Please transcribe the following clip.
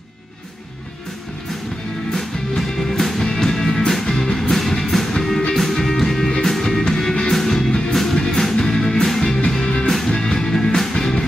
(no speech)